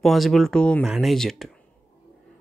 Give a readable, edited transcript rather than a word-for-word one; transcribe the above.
Possible to manage it.